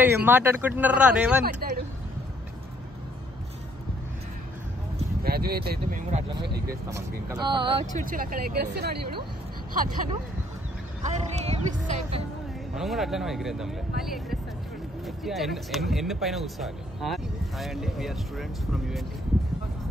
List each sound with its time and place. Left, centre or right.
0.0 s speech: centre
1.4 s speech: right
4.9 s speech: right
6.9 s speech: centre; by 9.2 s right
11.1 s music: centre
12.7 s speech: centre